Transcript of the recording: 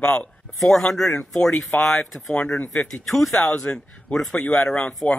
About 445 to 452,000 would have put you at around